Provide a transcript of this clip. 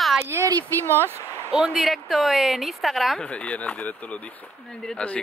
Ayer hicimos un directo en Instagram. Y en el directo lo dije. En el directo. Así.